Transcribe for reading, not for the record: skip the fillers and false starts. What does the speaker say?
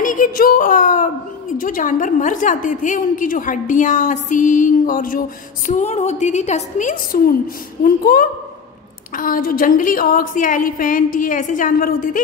यानी कि जो जानवर मर जाते थे उनकी जो हड्डियाँ, सींग और जो सूंड होती थी, टस्क मीन्स सूंड, उनको जो जंगली ऑक्स या एलिफेंट ये ऐसे जानवर होते थे।